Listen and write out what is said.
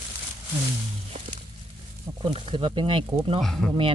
บางคนก็คิดว่าเป็นไงกบเนาะ บ่แม่น